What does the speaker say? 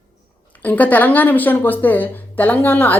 ఇంకా తెలంగాణ విషయానికి వస్తే తెలంగాణలో.